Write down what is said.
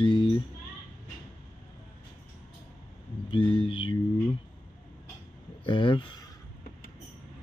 B U F.